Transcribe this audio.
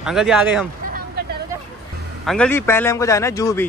Uncle जी आ गए हम। Uncle जी पहले हमको जाना है जुहू बीच।